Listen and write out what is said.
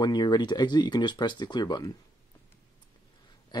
When you're ready to exit, you can just press the clear button.